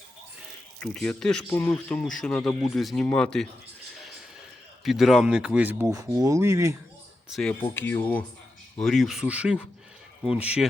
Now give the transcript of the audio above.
Тут я теж помив, тому що треба буде знімати. Підрамник весь був у оливі. Це я поки його грів, сушив. Вон ще.